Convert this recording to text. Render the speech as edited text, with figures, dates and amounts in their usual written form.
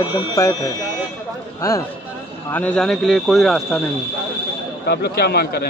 एकदम पैक है, हाँ, आने जाने के लिए कोई रास्ता नहीं है। तो आप लोग क्या मांग कर रहे हैं?